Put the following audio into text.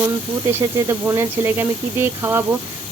বোনপুত এসেছে, তো বোনের ছেলেকে আমি কী দিয়ে খাওয়াবো?